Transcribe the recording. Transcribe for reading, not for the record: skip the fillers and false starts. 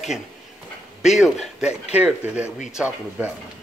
Can build that character that we talking about.